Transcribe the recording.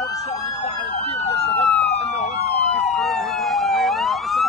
الشأن الكبير ديال الشباب انهم كيفكروا الهجرة غير.